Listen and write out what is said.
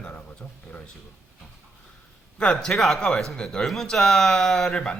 된다는 거죠. 이런 식으로. 그러니까 제가 아까 말씀드린 null 문자를 만.